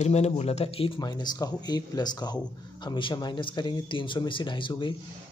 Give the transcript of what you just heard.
फिर मैंने बोला था एक माइनस का हो एक प्लस का हो, हमेशा माइनस करेंगे। 300 में से 250 गए।